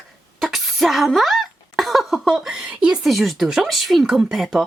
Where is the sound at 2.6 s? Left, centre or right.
Centre.